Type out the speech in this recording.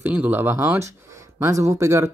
Fim do Lava Hound, mas eu vou pegar.